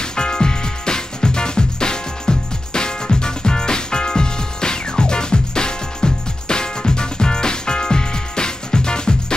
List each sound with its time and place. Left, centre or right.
0.0 s music: left